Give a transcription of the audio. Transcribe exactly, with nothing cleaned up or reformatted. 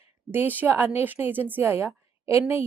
ദേശീയ അന്വേഷണ ഏജൻസിയായ എൻ.